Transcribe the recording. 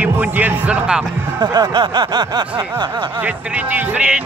التليفون ديال الزنقة. جا الدري تيجري.